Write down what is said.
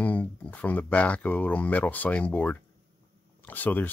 From the back of a little metal signboard. So there's